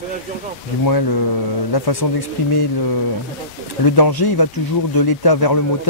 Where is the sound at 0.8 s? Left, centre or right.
Left.